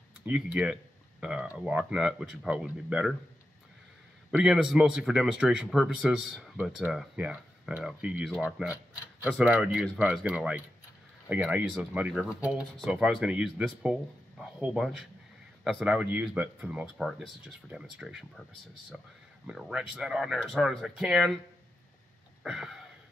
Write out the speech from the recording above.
You could get a lock nut, which would probably be better. But again, this is mostly for demonstration purposes. But yeah, I don't know if you could use a lock nut. That's what I would use if I was gonna, like, again, I use those Muddy River poles. So if I was gonna use this pole a whole bunch, that's what I would use. But for the most part, this is just for demonstration purposes. So I'm gonna wrench that on there as hard as I can.